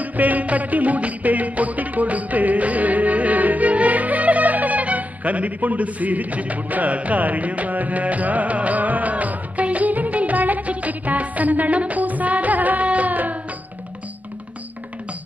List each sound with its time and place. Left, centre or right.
0.0 s music: right